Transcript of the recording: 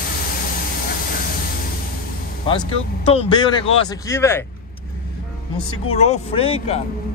Quase que eu tombei o negócio aqui, velho. Não segurou o freio, cara.